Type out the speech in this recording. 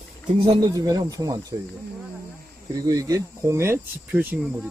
등산로 주변에 엄청 많죠, 이게. 그리고 이게 공해 지표식물이.